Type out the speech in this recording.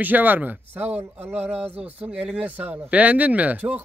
Bir şey var mı? Sağ ol, Allah razı olsun. Eline sağlık. Beğendin mi? Çok.